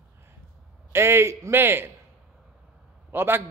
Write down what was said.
Amen. Well, back.